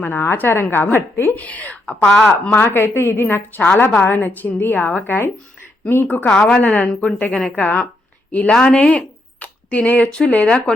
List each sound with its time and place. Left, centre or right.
0.0 s a woman's voice: left
1.4 s a woman's voice: left
2.6 s a woman's voice: left; by 10.8 s centre